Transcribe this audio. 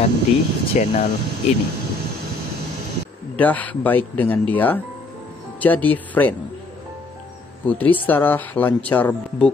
Di channel ini. Dah baik dengan dia, jadi friend. Puteri Sarah lancar.